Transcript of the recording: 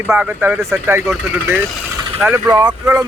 ഭാഗത്ത് അവർ സെറ്റാക്കി കൊടുത്തിട്ടുണ്ട്. നല്ല ബ്ലോക്കുകളൊന്നും.